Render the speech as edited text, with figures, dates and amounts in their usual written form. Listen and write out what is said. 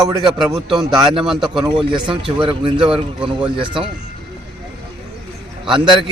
ప్రభుత్వం ధాన్యం అంతా కొనుగోలు చేస్తాం, చివరి గింజ వరకు కొనుగోలు చేస్తాం. అందరికీ.